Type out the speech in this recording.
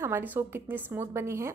हमारी सोप कितनी स्मूथ बनी है।